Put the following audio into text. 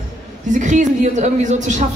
Diese Krisen, die uns irgendwie so zu schaffen